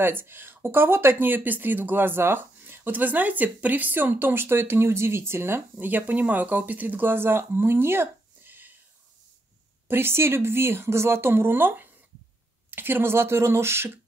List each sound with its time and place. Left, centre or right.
0.0 s speech: right
9.8 s speech: right